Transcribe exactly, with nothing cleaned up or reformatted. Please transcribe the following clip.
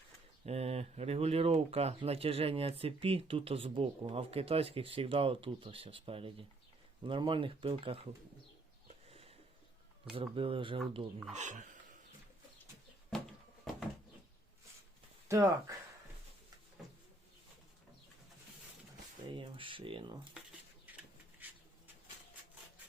Е, регулировка натяжения цепи тут збоку, а в китайських завжди отут ось спереді. В нормальних пилках зробили вже удобніше. Так. Стаємо шину.